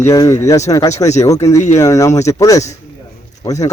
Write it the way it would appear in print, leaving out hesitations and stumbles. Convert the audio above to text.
যার সঙ্গে কাজ করেছে ও কিন্তু নাম হচ্ছে পরেশ, ওর সঙ্গে।